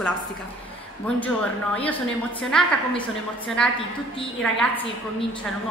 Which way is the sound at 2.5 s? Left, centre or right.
Centre.